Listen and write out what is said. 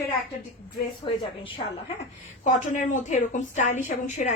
একটা ড্রেস হয়ে যাবে ইনশাআল্লাহ। হ্যাঁ, কটনের মধ্যে এরকম স্টাইলিশ এবং সেরা।